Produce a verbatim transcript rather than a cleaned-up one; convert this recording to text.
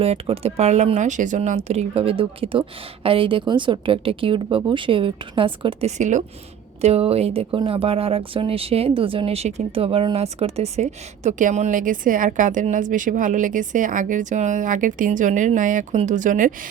Add করতে পারলাম না, সেজন্য আন্তরিকভাবে দুঃখিত। আর এই দেখুন ছোট্ট একটা কিউট বাবু, সেও একটু নাচ করতেছিল। তো এই দেখুন আবার আর একজন এসে, দুজন এসে কিন্তু আবারও নাচ করতেছে। তো কেমন লেগেছে আর কাদের নাচ বেশি ভালো লেগেছে, আগের আগের তিনজনের নয় এখন দুজনের?